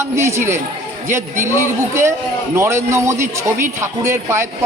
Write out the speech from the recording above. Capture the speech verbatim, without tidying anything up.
দিয়েছিলেন যে দিল্লির বুকে নরেন্দ্র মোদীর ছবি ঠাকুরের পায়ের।